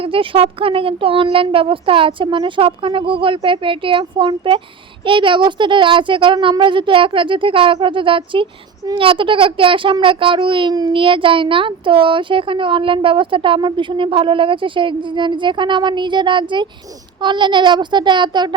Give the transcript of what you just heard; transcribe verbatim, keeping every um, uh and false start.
যে সবখানে কিন্তু অনলাইন ব্যবস্থা আছে, মানে সবখানে গুগল পে, পেটিএম, ফোনপে এই ব্যবস্থাটা আছে। কারণ আমরা যেহেতু এক রাজ্য থেকে আরেক রাজ্যে যাচ্ছি, এত টাকা ক্যাশ আমরা কারুই নিয়ে যাই না। তো সেখানে অনলাইন ব্যবস্থাটা আমার ভীষণই ভালো লেগেছে। সেই যেখানে আমার নিজের রাজ্যেই অনলাইনের ব্যবস্থাটা এতটা।